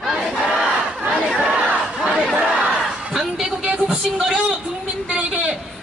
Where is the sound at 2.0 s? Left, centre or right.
Right.